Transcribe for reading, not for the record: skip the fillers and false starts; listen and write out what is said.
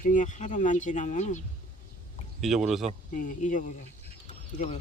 중에 하루만 지나면 잊어버려서. 예, 잊어버려. 잊어버려.